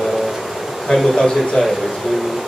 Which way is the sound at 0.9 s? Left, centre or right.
Centre.